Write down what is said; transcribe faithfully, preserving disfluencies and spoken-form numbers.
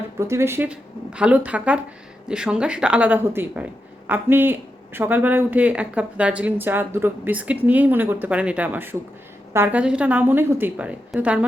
প্রতিবেশীর ভালো থাকার যে সংজ্ঞা সেটা আলাদা হতেই পারে। আপনি সকালবেলায় উঠে এক কাপ দার্জিলিং চা, দুটো বিস্কিট নিয়েই মনে করতে পারেন এটা আমার সুখ, তার কাছে সেটা না মনে হতেই পারে। তো তার মানে।